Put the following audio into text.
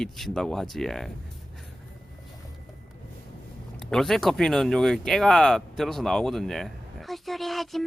친다고 하지. 예. 요새 커피는 요게 깨가 들어서 나오거든요. 헛소리 하지.